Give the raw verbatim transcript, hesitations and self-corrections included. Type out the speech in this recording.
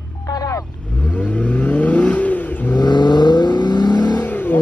Kanan.